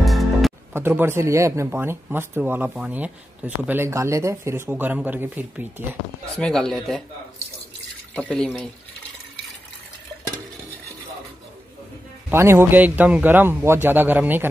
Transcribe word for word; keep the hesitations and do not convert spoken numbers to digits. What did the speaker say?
पत्थरों पर से लिया है अपने पानी, मस्त वाला पानी है। तो इसको पहले गाल लेते हैं, फिर इसको गर्म करके फिर पीते हैं। इसमें गाल लेते हैं तपेली में ही। पानी हो गया एकदम गर्म, बहुत ज़्यादा गर्म नहीं करना।